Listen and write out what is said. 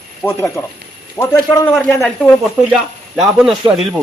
പോത്ത് കച്ചവടം. പോത്ത് കച്ചവടം എന്ന് പറഞ്ഞാൽ നിലത്ത് പോലും പൊട്ടില്ല, ലാഭം നഷ്ടവും അതിൽ പോകും.